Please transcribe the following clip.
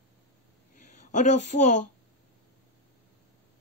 Ɔdɔfoɔ.